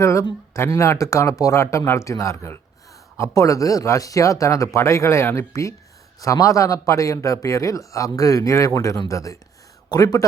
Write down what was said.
தனிநாட்டுக்கான போராட்டம் நடத்தினார்கள். அப்பொழுது ரஷ்யா தனது படைகளை அனுப்பி சமாதானப்படை என்ற பெயரில் அங்கு நிலை கொண்டிருந்தது. குறிப்பிட்ட.